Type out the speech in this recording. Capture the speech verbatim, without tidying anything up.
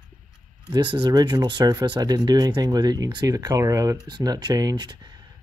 This is original surface. I didn't do anything with it. You can see the color of it. It's not changed.